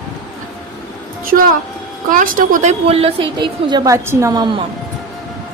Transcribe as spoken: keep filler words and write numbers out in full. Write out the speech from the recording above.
চ, কাঁচটা কোথায় পড়লো সেইটাই খুঁজে পাচ্ছি না মাম্মা।